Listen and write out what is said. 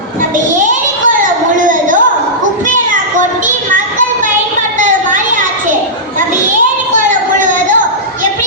நம்ம ஏரி குளம் முழுவதும் குப்பையெல்லாம் கொட்டி மக்கள் பயன்படுத்துறது மாதிரி ஆச்சு. நம்ம ஏரி குளம் முழுவதும் எப்படி?